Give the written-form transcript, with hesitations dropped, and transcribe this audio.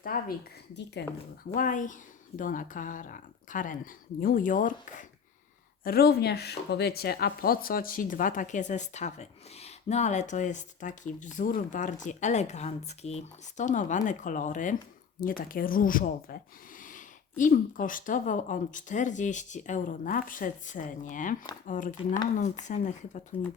Zestawik DKNY, Donna Karan New York. Również powiecie, a po co ci dwa takie zestawy? No ale to jest taki wzór bardziej elegancki, stonowane kolory, nie takie różowe. I kosztował on 40 euro na przecenie. Oryginalną cenę chyba tu nie